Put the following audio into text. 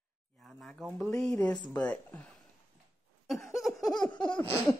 Y'all not gonna believe this, but.